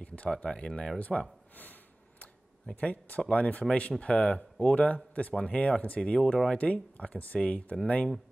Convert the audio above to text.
You can type that in there as well. Okay, top line information per order. This one here, I can see the order ID, I can see the name.